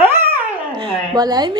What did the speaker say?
Bolangmi?